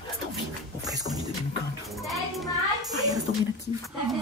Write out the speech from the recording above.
Elas estão vindo. Vou ficar escondido aqui no canto. Ai, elas estão vindo aqui.